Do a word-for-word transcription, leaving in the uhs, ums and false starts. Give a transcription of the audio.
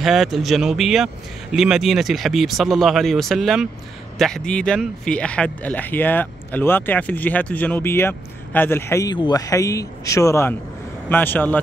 الجنوبية لمدينة الحبيب صلى الله عليه وسلم، تحديدا في أحد الأحياء الواقعة في الجهات الجنوبية. هذا الحي هو حي شوران. ما شاء الله.